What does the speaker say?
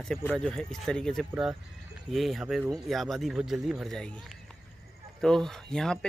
से पूरा जो है इस तरीके से पूरा ये यहाँ पे रूम, ये आबादी बहुत जल्दी भर जाएगी। तो यहाँ पे।